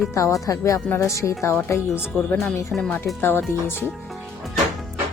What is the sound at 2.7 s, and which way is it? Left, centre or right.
Speech, centre.